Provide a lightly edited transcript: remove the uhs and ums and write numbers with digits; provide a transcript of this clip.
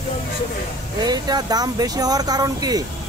এইটা দাম বেশি হওয়ার কারণ কি?